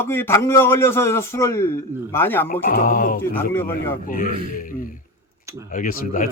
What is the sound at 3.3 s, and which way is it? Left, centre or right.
Speech, centre.